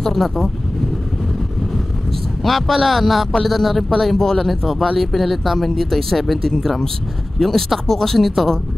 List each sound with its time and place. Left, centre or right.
0.0 s speech: centre
2.4 s speech: centre
4.2 s speech: centre
4.5 s speech: centre